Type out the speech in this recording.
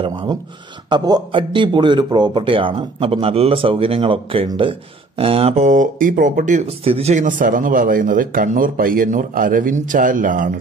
അപ്പോൾ അടിപൊളി ഒരു പ്രോപ്പർട്ടിയാണ്. അപ്പോൾ നല്ല സൗകര്യങ്ങളൊക്കെ ഉണ്ട്. അപ്പോൾ ഈ പ്രോപ്പർട്ടി സ്ഥിതി ചെയ്യുന്ന സ്ഥലം എന്ന് പറയുന്നത് കണ്ണൂർ പയ്യന്നൂർ അരവിഞ്ചാലിലാണ്.